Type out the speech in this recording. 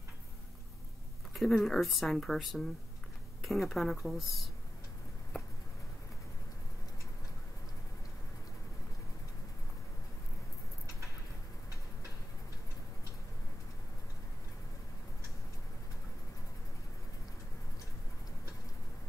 Could have been an earth sign person. King of Pentacles.